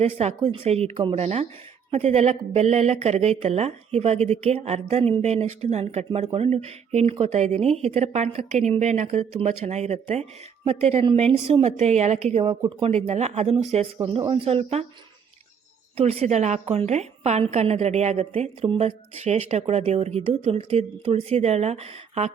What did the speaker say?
ಸಾಕು, ಒಂದು ಸೈಡ್ ಇಟ್ಕೊಂಬಿಡೋಣ. ಮತ್ತು ಇದೆಲ್ಲ ಬೆಲ್ಲ ಎಲ್ಲ ಕರಗೈತಲ್ಲ, ಇವಾಗ ಇದಕ್ಕೆ ಅರ್ಧ ನಿಂಬೆಹಣ್ಣಷ್ಟು ನಾನು ಕಟ್ ಮಾಡಿಕೊಂಡು ಹಿಂಡ್ಕೋತಾ ಇದ್ದೀನಿ. ಈ ಥರ ಪಾನಕಕ್ಕೆ ನಿಂಬೆಹಣ್ಣು ಹಾಕಿದ್ರೆ ತುಂಬ ಚೆನ್ನಾಗಿರುತ್ತೆ. ಮತ್ತು ನಾನು ಮೆಣಸು ಮತ್ತು ಏಲಕ್ಕಿಗೆ ಕುಟ್ಕೊಂಡಿದ್ನಲ್ಲ, ಅದನ್ನು ಸೇರಿಸ್ಕೊಂಡು ಒಂದು ಸ್ವಲ್ಪ ತುಳಸಿ ದಳ ಹಾಕ್ಕೊಂಡ್ರೆ ಪಾನಕ ಅನ್ನೋದು ರೆಡಿ ಆಗುತ್ತೆ. ತುಂಬ ಶ್ರೇಷ್ಠ ಕೂಡ ದೇವ್ರಿಗಿದು. ತುಳಸಿ ದಳ.